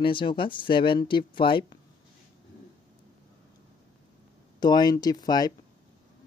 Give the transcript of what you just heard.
से होगा 75 25।